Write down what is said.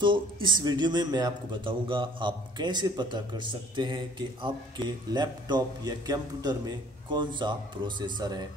तो इस वीडियो में मैं आपको बताऊंगा आप कैसे पता कर सकते हैं कि आपके लैपटॉप या कंप्यूटर में कौन सा प्रोसेसर है।